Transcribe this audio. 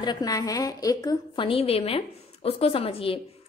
रखना है एक फनी वे में, उसको समझिए।